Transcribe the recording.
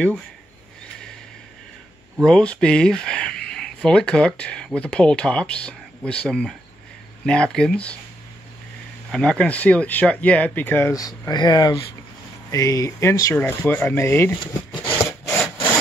Roast beef, fully cooked with the pull tops, with some napkins. I'm not going to seal it shut yet because I have a insert I made.